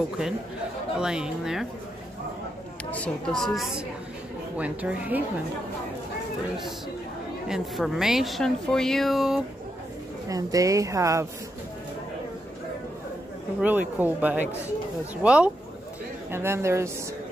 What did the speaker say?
Broken, laying there. So this is Winterhaven. There's information for you, and they have really cool bags as well. And then there's